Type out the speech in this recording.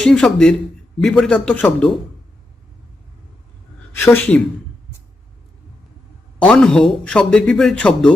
সসীম শব্দের বিপরীতার্থক শব্দ সসীম। অহ্ন শব্দের বিপরীত শব্দ।